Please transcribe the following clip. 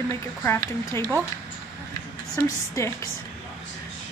Make a crafting table, some sticks.